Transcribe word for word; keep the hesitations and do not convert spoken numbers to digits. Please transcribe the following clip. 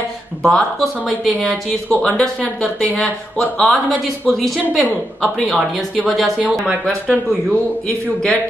बात को समझते हैं, चीज को अंडरस्टैंड करते हैं। और आज मैं जिस पोजीशन पे हूं अपनी ऑडियंस की वजह से हूं। My question to you, if you get